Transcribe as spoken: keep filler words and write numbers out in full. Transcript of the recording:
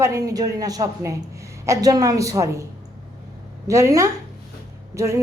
পারিনি জরিনা স্বপ্নে, এর জন্য আমি সরি। জরিনা, জরিনা।